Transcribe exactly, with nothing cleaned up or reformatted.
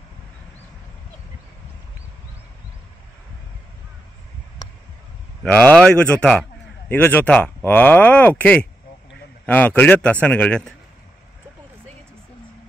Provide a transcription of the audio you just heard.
아, 이거 좋다. 이거 좋다. 아, 오케이. 어, 걸렸다. 선에 걸렸다. 조금 더 세게 쳤어.